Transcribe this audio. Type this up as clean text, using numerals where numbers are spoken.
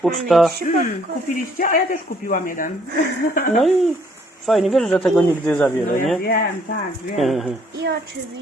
Uczta. Kupiliście? A ja też kupiłam jeden. No i fajnie, wiesz, że tego nigdy za wiele, No ja nie? wiem, tak, wiem. I oczywiście.